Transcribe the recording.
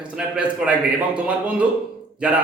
Press করে রাখবে এবং তোমার বন্ধু যারা।